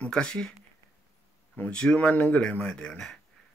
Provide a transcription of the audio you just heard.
昔、もう10万年ぐらい前だよね。